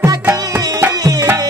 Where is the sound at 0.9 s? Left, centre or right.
Right.